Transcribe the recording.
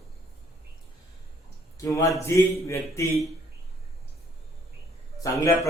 किंवा जी व्यक्ती चांगल्या.